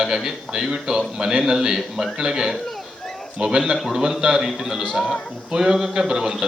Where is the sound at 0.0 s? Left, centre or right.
Centre.